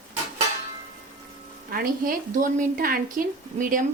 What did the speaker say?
आणि हे 2 मिनटं आणखीन मीडियम.